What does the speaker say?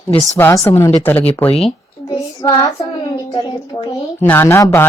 విశ్వాసము నుండి తొలగిపోయి విశ్వాసము నుండి తొలగిపోయి నానా.